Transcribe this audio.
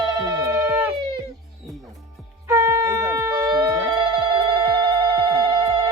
এইভাবে, এইভাবে, এইভাবে। হ্যাঁ, দাও। হ্যাঁ।